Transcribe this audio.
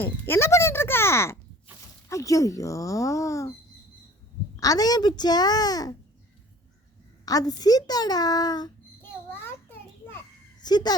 என்ன பண்ணிட்டு இருக்க? ஐயோ, அதை ஏன் பிச்சை? அது சீதாடா. சீதா.